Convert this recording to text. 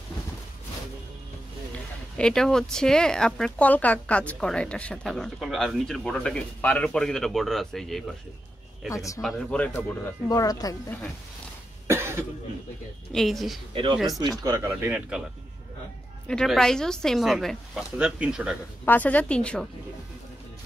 এটা হচ্ছে আপনার কলকা কাজ করা এটার সাথে আবার। আর নিচের বর্ডারটা কি পাড়ের উপরে কিন্তু একটা বর্ডার আছে, এই যে এই পাশে, এই দেখেন পাড়ের উপরে একটা বর্ডার আছে, বর্ডার থাকবে। হ্যাঁ। এই যে এটা আপনার টুইস্ট করা কালার, ডেনেট কালার। এটার প্রাইসও সেম হবে 5300 টাকা। 5300।